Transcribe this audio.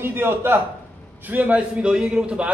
되었다. 주의 말씀이 너희에게로부터.